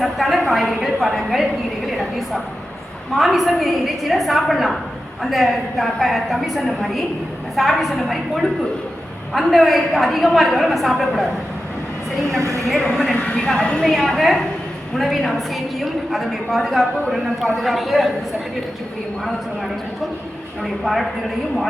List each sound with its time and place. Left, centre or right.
0.0 s a woman's voice: centre
12.4 s a woman's voice: right
13.3 s a woman's voice: centre
20.8 s a woman's voice: centre